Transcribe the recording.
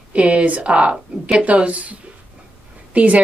is get these